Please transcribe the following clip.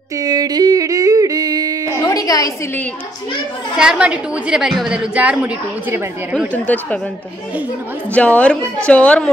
ನೋಡಿ ಗಾಯ್ಸ್, ಇಲ್ಲಿ ಚಾರ್ ಮಾಡಿಟ್ಟು ಉಜಿರೆ ಬರೆಯುವ ಬದಲು ಜಾರ್ ಮುಡಿಟ್ಟು ಉಜಿರೆ ಬರ್ದಿದ್ದಾರೆ. ಉಂಟು ತೋಚ್ಪ ಬಂತು ಜಾರ್ ಚಾರ್.